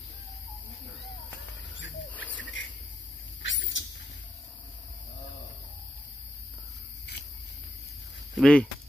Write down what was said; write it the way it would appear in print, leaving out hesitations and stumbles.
Bi.